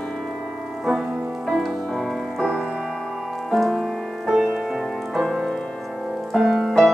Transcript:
(no speech)